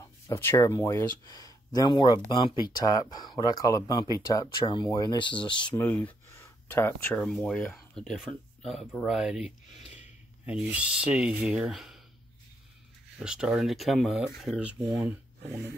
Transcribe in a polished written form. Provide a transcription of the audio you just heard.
of cherimoyas. Them were a bumpy type, what I call a bumpy type cherimoya, and this is a smooth type cherimoya, a different variety. And you see here, they're starting to come up. Here's one. I want to